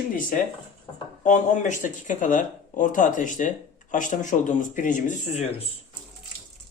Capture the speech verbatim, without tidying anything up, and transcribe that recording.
Şimdi ise on on beş dakika kadar orta ateşte haşlamış olduğumuz pirincimizi süzüyoruz.